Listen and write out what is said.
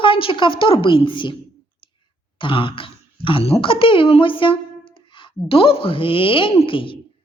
В торбинці. Так, а ну-ка дивимося. Довгенький.